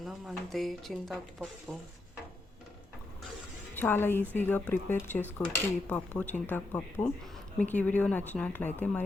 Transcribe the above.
అంతే, చింతాకు పప్పు చాలా ఈజీగా ప్రిపేర్ చేసుకోవచ్చు ఈ పప్పు, చింతాకు పప్పు. మీకు ఈ వీడియో నచ్చినట్లయితే మరి.